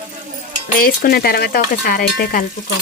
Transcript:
వేసుకున్న తర్వాత ఒకసారి అయితే కలుపుకోవాలి.